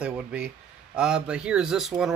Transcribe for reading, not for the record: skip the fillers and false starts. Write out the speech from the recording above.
They would be. But here's this one.